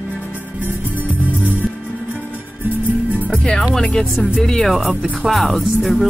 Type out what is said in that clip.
Okay, I want to get some video of the clouds. They're really